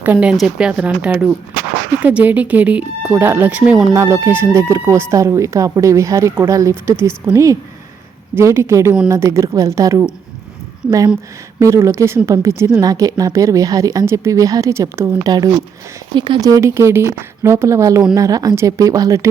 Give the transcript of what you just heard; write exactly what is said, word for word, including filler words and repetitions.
కండి అని చెప్పి అతను అంటాడు. ఇక జేడీకేడి కూడా లక్ష్మి ఉన్న లొకేషన్ దగ్గరకు వస్తారు. ఇక అప్పుడే విహారీ కూడా లిఫ్ట్ తీసుకుని జేడీకేడి ఉన్న దగ్గరకు వెళ్తారు. మ్యామ్, మీరు లొకేషన్ పంపించింది నాకే, నా పేరు విహారీ అని చెప్పి విహారీ చెప్తూ ఉంటాడు. ఇక జేడీకేడి లోపల వాళ్ళు ఉన్నారా అని చెప్పి వాళ్ళ.